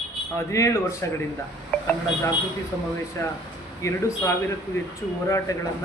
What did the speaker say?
17 ವರ್ಷಗಳಿಂದ ಕನ್ನಡ ಜಾಗೃತಿ ಸಮಾವೇಶ 2000ಕ್ಕೂ ಹೆಚ್ಚು ಹೋರಾಟಗಳನ್ನು.